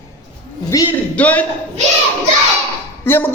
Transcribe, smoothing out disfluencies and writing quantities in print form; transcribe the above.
Wirdun. ഇനി നമുക്ക്.